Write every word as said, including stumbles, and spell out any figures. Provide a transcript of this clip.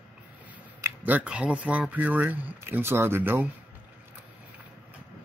That cauliflower puree inside the dough.